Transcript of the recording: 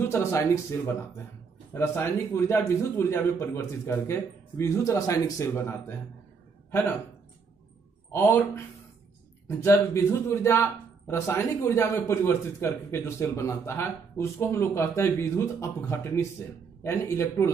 रासायनिक सेल बनाते हैं। रासायनिक ऊर्जा विद्युत ऊर्जा में परिवर्तित करके विद्युत रासायनिक सेल बनाते हैं, है ना। और जब विद्युत ऊर्जा रासायनिक ऊर्जा में परिवर्तित करके जो सेल बनाता है उसको हम लोग कहते हैं विद्युत अपघटनी सेल, यानी।